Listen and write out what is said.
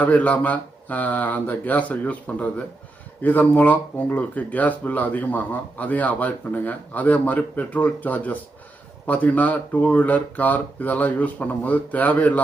தேவையில்லாமல் அந்த கேஸை யூஸ் பண்ணுறது, இதன் மூலம் உங்களுக்கு கேஸ் பில் அதிகமாகும். அதையும் அவாய்ட் பண்ணுங்கள். அதே மாதிரி பெட்ரோல் சார்ஜஸ் பார்த்திங்கன்னா two wheeler, car இதெல்லாம் யூஸ் பண்ணும்போது தேவையில்லாமல்.